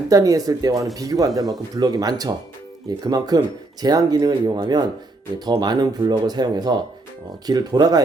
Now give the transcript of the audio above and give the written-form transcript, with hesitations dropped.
간단히 했을 때와는 비교가 안 될 만큼 블럭이 많죠. 예, 그만큼 제한 기능을 이용하면 더 많은 블럭을 사용해서 길을 돌아가야.